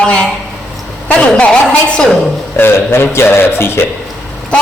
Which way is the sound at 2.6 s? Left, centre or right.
Left.